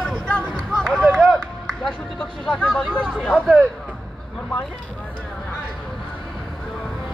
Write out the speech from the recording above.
Andrzej, jak? Jasiu, ty to krzyżakiem waliłeś czy ja? Andrzej! Normalnie?